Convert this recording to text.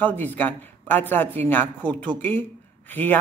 ქაღალდისგან პაწაწინა ქურთუკი, ღია.